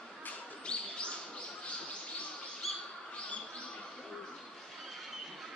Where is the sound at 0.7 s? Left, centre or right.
Left.